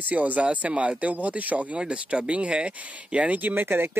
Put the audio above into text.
किसी औजार से मारते हैं, वो बहुत ही शॉकिंग और डिस्टर्बिंग है। यानी कि मैं करेक्टर।